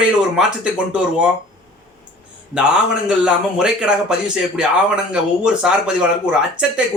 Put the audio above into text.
ஒரு மாற்றத்தை கொண்டு வருவோம். இந்த ஆவணங்கள் இல்லாம முறைகேடாக பதிவு செய்யக்கூடிய ஆவணங்கள் ஒவ்வொரு சார் பதிவாளருக்கும் ஒரு அச்சத்தை.